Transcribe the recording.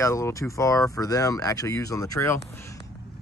Out a little too far for them, actually used on the trail.